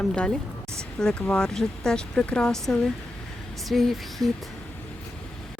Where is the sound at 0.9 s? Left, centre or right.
Centre.